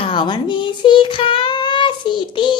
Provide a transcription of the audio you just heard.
มันมีสี่ขาสี่ตี